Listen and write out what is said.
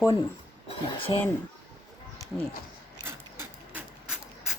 น อย่างเช่น นี่